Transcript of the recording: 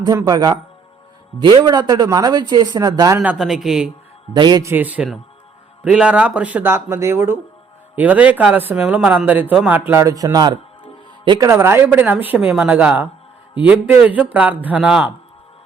ప్రార్థింపగా దేవుడు అతడు మనవి చేసిన దానిని అతనికి దయచేసెను. ప్రియులారా, పరిశుద్ధాత్మ దేవుడు ఈ ఉదయకాల సమయంలో మనందరితో మాట్లాడుచున్నారు. ఇక్కడ వ్రాయబడిన అంశం ఏమనగా యబ్బేజు ప్రార్థన.